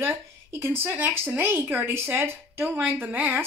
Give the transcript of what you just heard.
You can sit next to me, Gertie said. Don't mind the mess.